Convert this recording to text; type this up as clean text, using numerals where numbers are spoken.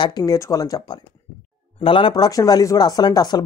Acting నేర్చుకోవాలని చెప్పాలి. And అలానే ప్రొడక్షన్ వాల్యూస్ కూడా అస్సలు అంటే అస్సలు.